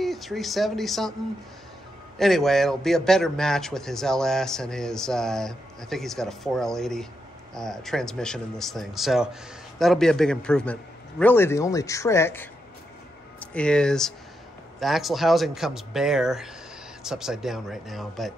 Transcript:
370 something. Anyway, it'll be a better match with his LS and his, I think he's got a 4L80 transmission in this thing. So that'll be a big improvement. Really, the only trick is the axle housing comes bare. It's upside down right now, but